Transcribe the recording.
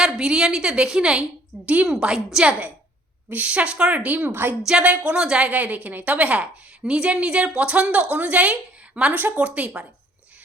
আর বিরিয়ানিতে দেখি নাই ডিম বাইজ্জা দেয়, বিশ্বাস করো ডিম ভাইজ্জা দেয় কোনো জায়গায় দেখি নাই। তবে হ্যাঁ, নিজের নিজের পছন্দ অনুযায়ী মানুষে করতেই পারে।